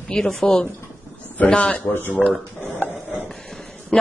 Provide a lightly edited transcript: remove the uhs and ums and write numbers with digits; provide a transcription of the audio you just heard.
Beautiful, not Faces, question mark.